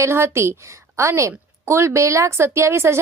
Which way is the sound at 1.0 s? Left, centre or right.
Right.